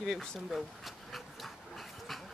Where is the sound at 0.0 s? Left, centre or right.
Centre.